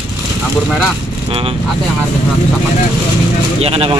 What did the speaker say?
Anggur merah. Ada yang harga 180. Ya kenapa?